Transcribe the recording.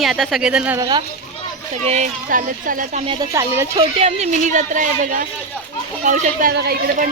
आता सगळेजण बघा, सगळे चालत चालत आम्ही आता चाललेलो. छोटी आमची मिनी जत्रा आहे बघा, पाहू शकता. बघा, इकडे पण.